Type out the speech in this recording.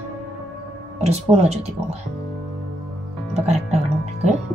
ஒரு ஸ்பூன் வச்சு ஊற்றிக்கோங்க. இப்போ கரெக்டாக வரும் உங்களுக்கு.